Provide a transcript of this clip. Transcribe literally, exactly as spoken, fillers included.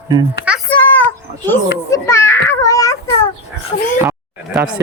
হুম। আসো, পা হয়ে আসো। তার।